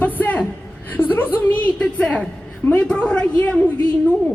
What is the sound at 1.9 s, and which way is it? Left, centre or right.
A woman's voice, centre.